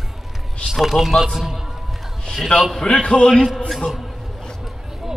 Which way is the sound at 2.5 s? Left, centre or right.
Left.